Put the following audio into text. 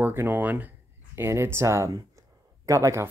Working on, and it's got like a